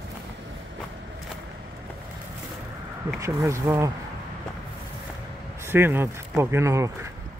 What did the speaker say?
Juče me zvao sin od poginulog.